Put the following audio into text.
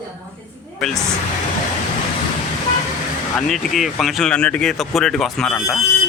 Bills అన్నిటికీ, ఫంక్షన్లు అన్నిటికీ తక్కువ రేటుకి వస్తున్నారంట.